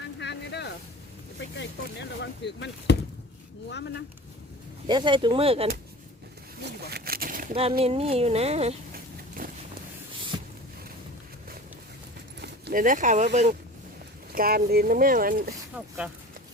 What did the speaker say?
ห่างๆไงเด้อ จะไปใกล้ต้นเนี่ยระวังถืกมัน หัวมันนะ เดี๋ยวใส่ถุงมือกัน นี่อยู่บ่ บาเมนมีอยู่นะ เดี๋ยวนะค่ะ มาเบิ่งการดีนะแม่มัน เฮากะ